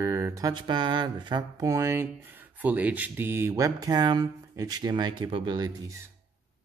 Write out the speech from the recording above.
Touchpad, the trackpoint, full HD webcam, HDMI capabilities.